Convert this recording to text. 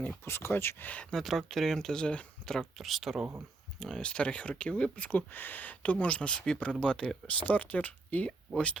Пускач на тракторі МТЗ, трактор старих років випуску, то можна собі придбати стартер і ось.